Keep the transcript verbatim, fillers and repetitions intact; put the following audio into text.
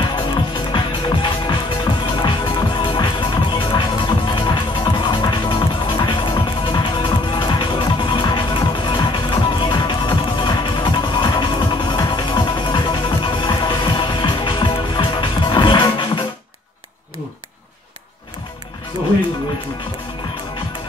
Ooh. So we just way too far.